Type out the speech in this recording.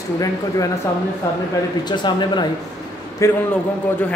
Student को जो है ना सामने सर ने पहले पिक्चर सामने बनाई, फिर उन लोगों को जो है।